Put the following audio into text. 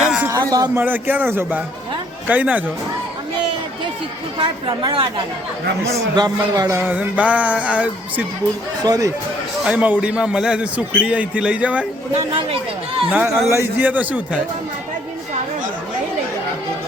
આ બા મળે, ક્યાંના છો બા? કઈ ના છો? અમે તે સિદ્ધપુર પાસે બ્રાહ્મણવાડાના. બ્રાહ્મણવાડા. બા, આ સિદ્ધપુર, સોરી, અહીં મવડીમાં મળ્યા છે. સુખડી અહીંથી લઈ જવાય? ના, ના લઈ જવાય. ના લઈ જઈએ તો શું થાય? માતાજીનું કારણ નહીં લઈ જવાય.